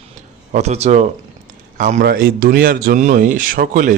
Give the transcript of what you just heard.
অথচ আমরা এই দুনিয়ার জন্যই সকলে।